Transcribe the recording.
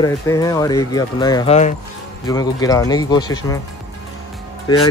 रहते हैं और एक ही अपना यहाँ है जो मेरे को गिराने की कोशिश में। तो यार।